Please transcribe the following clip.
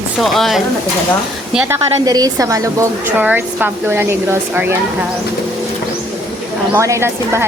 So on. Niyata karon diri sa Malubog Church, Pamplona, Negros Oriental. Mao na ilang simbahan.